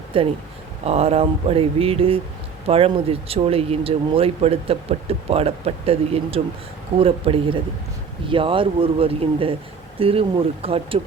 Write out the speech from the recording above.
திருத்தணி ஆறாம் படை வீடு பழமுதிர்ச்சோலை என்று முறைப்படுத்தப்பட்டு பாடப்பட்டது என்றும் கூறப்படுகிறது. யார் ஒருவர் இந்த திருமுருகாற்றுப்.